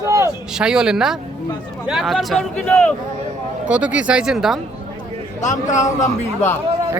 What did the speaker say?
শাহিওয়ালের না? আচ্ছা, কত কি চাইছেন দাম? দাম 20 বার।